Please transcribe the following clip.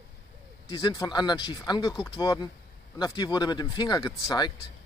Die sind von anderen schief angeguckt worden und auf die wurde mit dem Finger gezeigt.